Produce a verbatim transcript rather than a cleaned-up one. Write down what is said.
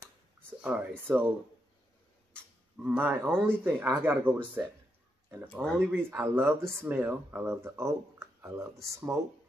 So, all right, so my only thing, I gotta go with a seven. And the Okay. only reason, I love the smell, I love the oak, I love the smoke.